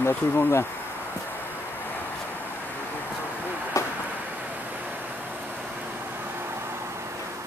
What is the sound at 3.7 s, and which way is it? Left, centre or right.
Vehicle, left.